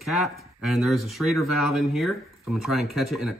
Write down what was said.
Cap, and there's a Schrader valve in here. So I'm gonna try and catch it in a